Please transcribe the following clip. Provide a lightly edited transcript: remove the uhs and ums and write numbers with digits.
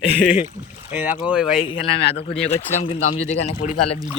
এই দেখো, এবার এখানে আমি এতক্ষণ ইয়ে করছিলাম, কিন্তু আমি যদি এখানে করি তাহলে ভিডিও।